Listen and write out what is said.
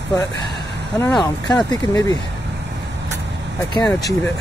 But I don't know, I'm kind of thinking maybe I can achieve it.